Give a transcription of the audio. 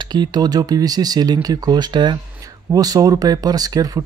की, तो जो PVC ceiling की कॉस्ट है वो 100 रुपये पर स्क्वायर फुट।